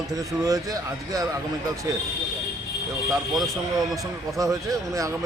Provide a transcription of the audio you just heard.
থেকে শুরু হয়েছে, আজকে আর আগামীকাল শেষ। এবং তারপরের সঙ্গে ওনার সঙ্গে কথা হয়েছে, উনি আগামী।